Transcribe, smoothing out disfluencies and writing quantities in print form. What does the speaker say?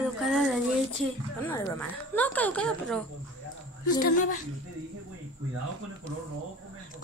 Caducada la leche. No le veo mala. No caducada, pero no está nueva. Yo te dije, güey, cuidado con el color rojo, men.